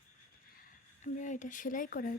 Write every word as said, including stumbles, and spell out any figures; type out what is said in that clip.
আমরা এটা সেলাই করার।